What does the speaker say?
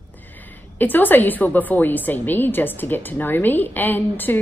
It's also useful before you see me, just to get to know me and to